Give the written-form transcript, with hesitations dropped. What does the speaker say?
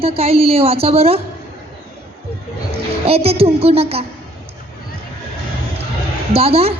इथं काय लिहिले वाचा बरं. येथे थुंकू नका. दादा.